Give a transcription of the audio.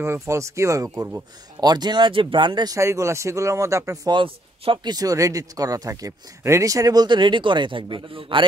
False কিভাবে করব? Original যে ব্র্যান্ডের শাড়িগুলো সেগুলোর মধ্যে আপনার ফলস সবকিছু রেডি করা থাকে। রেডি শাড়ি বলতে রেডি করাই থাকবে। আর।